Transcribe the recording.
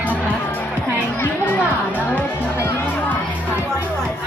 นะคะให้ยิ้มหวานนะลูกนะคะยิ้มหวานค่ะ